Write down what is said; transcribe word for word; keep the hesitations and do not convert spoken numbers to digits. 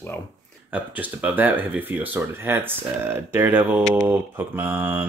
Well. Up just above that, we have a few assorted hats, uh, Daredevil, Pokemon,